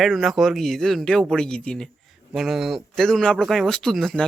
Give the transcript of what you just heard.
રાયડું નાખો અરગી તે ટેવ પડી ગઈ હતી ને, પણ તે આપણે કાંઈ વસ્તુ જ નથી.